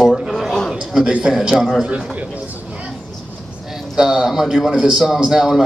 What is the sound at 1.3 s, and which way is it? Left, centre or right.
Speech, centre.